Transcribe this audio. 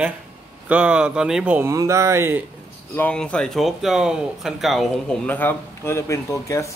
ก็ตอนนี้ผมได้ลองใส่โช้คเจ้าคันเก่าของผมนะครับ ก็จะเป็นตัวแก๊ส